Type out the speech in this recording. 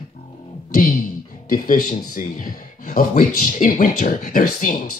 D deficiency, of which in winter there seems